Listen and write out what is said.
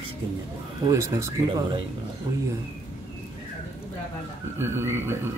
Skinnya. Oh ya, snake skin Pak. Udah mulai. Oh iya.